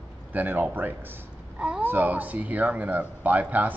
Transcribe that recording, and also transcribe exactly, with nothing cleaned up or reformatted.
Then it all breaks. Oh. So see here, I'm gonna bypass.